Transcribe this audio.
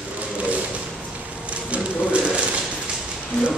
Go to that. You know?